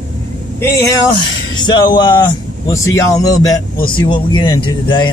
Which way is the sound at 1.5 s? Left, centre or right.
Centre.